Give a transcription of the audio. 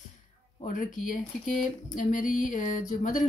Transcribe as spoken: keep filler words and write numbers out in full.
Order की है, क्योंकि मेरी जो मदर।